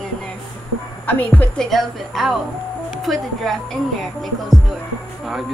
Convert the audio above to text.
In there. I mean, take the elephant out, put the giraffe in there, then close the door. All right.